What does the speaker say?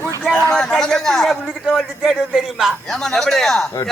எப்படி உங்ககிட்ட வந்து தேடும் தெரியுமா? எப்படி?